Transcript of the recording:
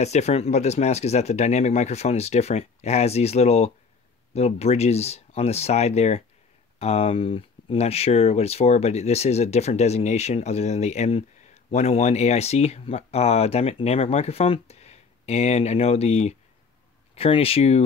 That's different about this mask is that the dynamic microphone is different. It has these little bridges on the side there. I'm not sure what it's for, but this is a different designation other than the M101 AIC dynamic microphone. And I know the current issue.